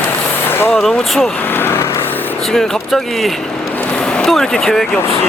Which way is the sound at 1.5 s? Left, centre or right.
Left.